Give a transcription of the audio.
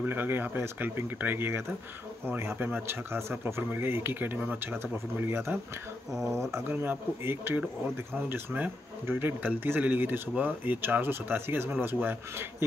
निकाल के यहाँ पे स्कैल्पिंग की ट्राई किया गया था और यहाँ पे हमें अच्छा खासा प्रॉफिट मिल गया। एक ही कैंडल में हमें अच्छा खासा प्रॉफिट मिल गया था। और अगर मैं आपको एक ट्रेड और दिखाऊं जिसमें जो ट्रेड गलती से ले ली गई थी सुबह, ये 487 का इसमें लॉस हुआ है। ये।